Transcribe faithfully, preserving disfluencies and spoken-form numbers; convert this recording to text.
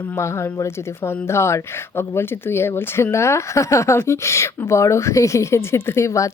মা, আমি বলেছি তুই ফোন ধর। ওকে বলছি তুই, বলছে না আমি বড় হয়ে গিয়েছি, তুই বাচ্চা।